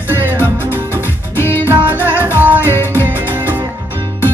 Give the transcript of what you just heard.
से हम नीला लहराएंगे।